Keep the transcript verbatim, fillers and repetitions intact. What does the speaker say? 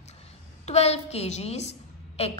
twelve kilograms X.